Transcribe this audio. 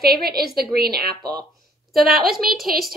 Favorite is the green apple. So that was me taste